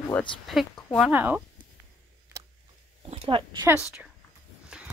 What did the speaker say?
Let's pick one out. We got Chester.